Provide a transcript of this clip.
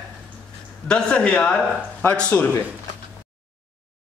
10,800 रुपये।